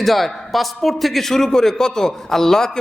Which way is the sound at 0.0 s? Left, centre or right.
Centre.